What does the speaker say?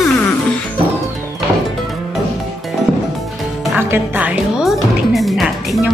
Akit tayo. Tingnan natin yung